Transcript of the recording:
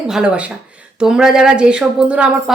ভালোবাসা। তোমরা যারা যেসব বন্ধুরা আমার